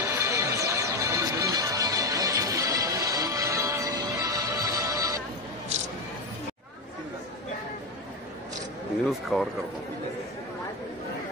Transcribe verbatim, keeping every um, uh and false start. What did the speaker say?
News cover करता हूँ।